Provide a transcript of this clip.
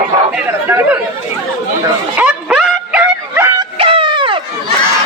Berangkat, berangkat!